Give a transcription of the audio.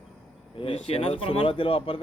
म्हणजे शेणाचं प्रमाण सुरुवातीला वापरता.